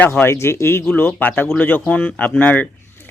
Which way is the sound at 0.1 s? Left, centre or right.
Left.